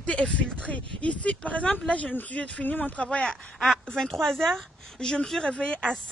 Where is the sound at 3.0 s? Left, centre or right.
Left.